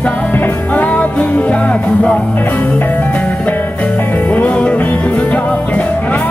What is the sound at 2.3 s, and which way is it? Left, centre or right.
Music, left.